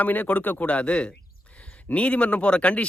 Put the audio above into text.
ஜாமீனே கொடுக்கக்கூடாது. நீதிமன்றம் போகிற கண்டிஷன்.